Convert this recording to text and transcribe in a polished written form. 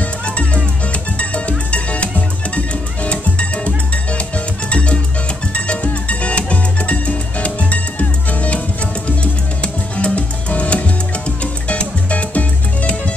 (no speech)